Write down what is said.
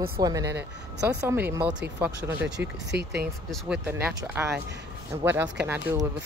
Swimming in it. So many multifunctional that you can see things just with the natural eye. And what else can I do with